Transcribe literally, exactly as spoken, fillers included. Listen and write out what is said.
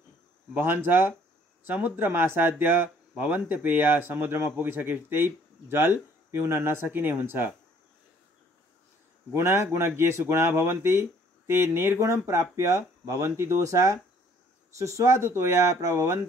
बहन्छ। समुद्रमासाद्य भवन्त्यपेया, समुद्रमा पुगिसकेपछि त्यही जल पिउन नसकिने हुन्छ। गुणा गुणज्ञेषु गुणा भवन्ति ते निर्गुणं प्राप्य भवन्ति दोषा सुस्वादुतोया प्रभवन्ति।